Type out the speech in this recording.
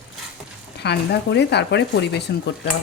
ঠান্ডা করে তারপরে পরিবেশন করতে হবে।